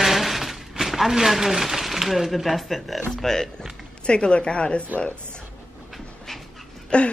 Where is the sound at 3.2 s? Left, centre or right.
Centre.